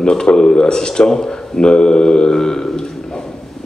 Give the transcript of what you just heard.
Notre assistant ne.